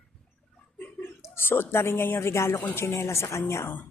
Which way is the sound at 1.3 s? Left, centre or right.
Left.